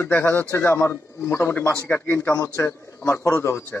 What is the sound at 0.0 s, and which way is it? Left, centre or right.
A man's voice, left.